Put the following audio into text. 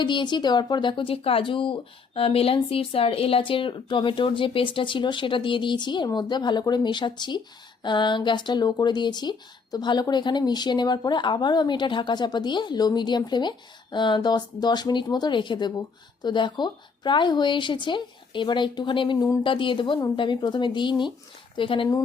দিয়েছি। দেওয়ার পর দেখো যে কাজু, মেলান সিডস আর এলাচের টমেটোর যে পেস্টটা ছিল সেটা দিয়ে দিয়েছি। এর মধ্যে ভালো করে মেশাচ্ছি, গ্যাসটা লো করে দিয়েছি। তো ভালো করে এখানে মিশিয়ে নেওয়ার পরে আবারও আমি এটা ঢাকা চাপা দিয়ে লো মিডিয়াম ফ্লেমে 10 মিনিট মতো রেখে দেবো। তো দেখো প্রায় হয়ে এসেছে। এবারে একটুখানি আমি নুনটা দিয়ে দেবো। নুনটা আমি প্রথমে দিইনি, তো এখানে নুন।